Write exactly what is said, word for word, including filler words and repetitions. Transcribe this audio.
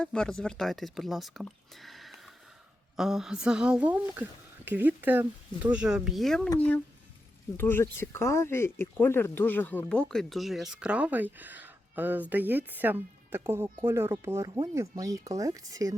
Звертайтесь, будь ласка. Загалом квіти дуже об'ємні, дуже цікаві і колір дуже глибокий, дуже яскравий. Здається, такого кольору пеларгонії в моїй колекції.